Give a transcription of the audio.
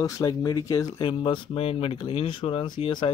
Like medical reimbursement, medical insurance, ESI.